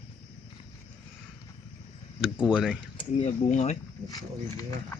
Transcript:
Dagkuha na eh. Ini ang bunga eh. Oy, bunga.